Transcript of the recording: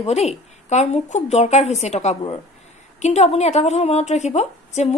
দেই, কাৰণ মোৰ খুব দৰকাৰ হৈছে টকাবোৰৰ। কিন্তু আপুনি এটা কথা মনত ৰাখিব যে।